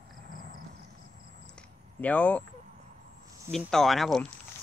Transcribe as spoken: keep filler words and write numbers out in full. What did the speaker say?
เดี๋ยว บินต่อนะครับผม